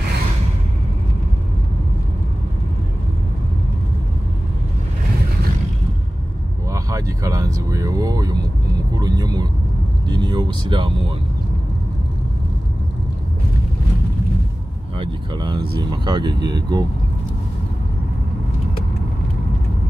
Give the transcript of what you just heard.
Wa Haji Kalanzi weewo, oyo mukulu nnyo mu ddiini y'Obusiraamu wano. Haji Kalanzi maka ge geego.